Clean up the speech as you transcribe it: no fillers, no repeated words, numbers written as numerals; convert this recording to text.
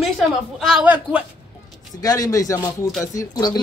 Imeisha mafuta. Ah, we kwe. Sigari imeisha mafuta. Si kuna vile.